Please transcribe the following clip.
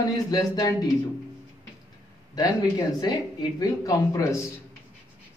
Is less than T2, then we can say it will compressed.